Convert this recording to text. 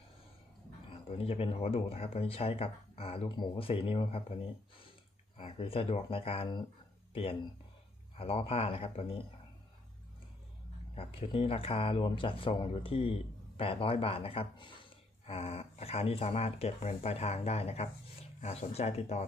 ตัวนี้จะเป็นหัวดูดนะครับ ตัวนี้ใช้กับลูกหมู4 นิ้วครับตัวนี้ คือสะดวกในการเปลี่ยน ล้อผ้านะครับตัวนี้ ครับชุดนี้ราคารวมจัดส่งอยู่ที่ 800 บาทนะครับ ราคานี้สามารถเก็บเงินปลายทางได้นะครับ สนใจติดต่อ